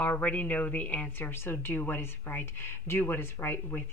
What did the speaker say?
Already know the answer. So do what is right. Do what is right with